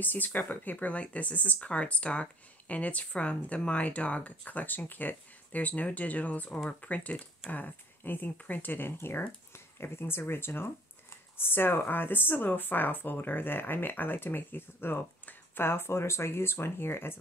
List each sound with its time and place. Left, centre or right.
0.0 s speech: left